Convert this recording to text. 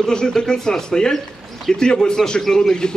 Мы должны до конца стоять и требовать с наших народных депутатов.